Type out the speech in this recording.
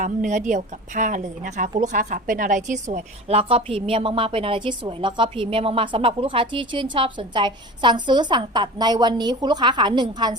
เนื้อเดียวกับผ้าเลยนะคะ คุณลูกค้าค่ะเป็นอะไรที่สวย แล้วก็พรีเมียมมากๆเป็นอะไรที่สวยแล้วก็พรีเมียมมากๆสำหรับคุณลูกค้าที่ชื่นชอบสนใจ สั่งซื้อสั่งตัดในวันนี้คุณลูกค้าค่ะ